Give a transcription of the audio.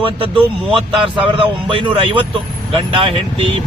36,950 ಗಂಡ ಹೆಂಡತಿ.